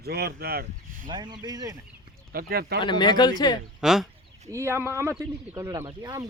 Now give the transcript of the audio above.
જોરદાર. લાઈનમાં બેસી જાય ને. અત્યારે અને મેઘલ છે. હા. ઈ આમાંથી નીકળી, કનડામાંથી આમ.